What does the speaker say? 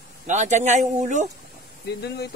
Nakadyan nga yung ulo. Di doon mo ito.